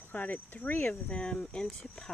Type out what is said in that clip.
Potted 3 of them into pots.